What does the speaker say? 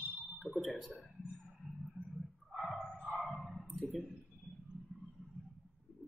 तो कुछ ऐसा है, ठीक है।